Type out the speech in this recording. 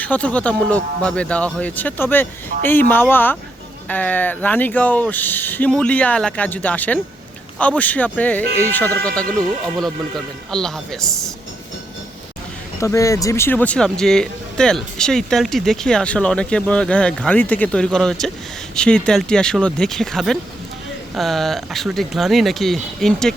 সতর্কতামূলকভাবে দেওয়া হয়েছে। তবে এই মাওয়া রানীগাঁও শিমুলিয়া এলাকায় যদি আসেন, অবশ্যই আপনি এই সতর্কতাগুলো অবলম্বন করবেন। আল্লাহ হাফেজ। তবে যে বিষয়টি বলছিলাম যে তেল, সেই তেলটি দেখে আসলে অনেকে ঘাড়ি থেকে তৈরি করা হয়েছে, সেই তেলটি আসলে দেখে খাবেন। আসলে এটি গ্লানি নাকি ইনটেক।